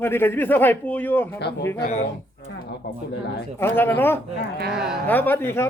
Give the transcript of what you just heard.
วันนี้ก็จะมีเซอร์ไพรส์ปูอยู่ ครับผมครับผมเอาขอบคุณหลาย เอากันแล้วเนาะ ครับสวัสดีครับ